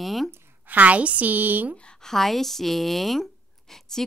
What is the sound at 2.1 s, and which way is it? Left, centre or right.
Speech, centre.